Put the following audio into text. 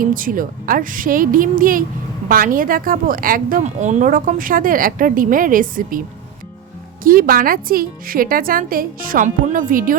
ছিল, আর সেই ডিম দিয়েই বানিয়ে দেখাবো একদম অন্যরকম স্বাদের একটা ডিমের রেসিপি। কি বানাচ্ছি সেটা জানতে সম্পূর্ণ ভিডিও।